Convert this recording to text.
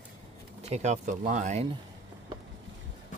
Take off the line.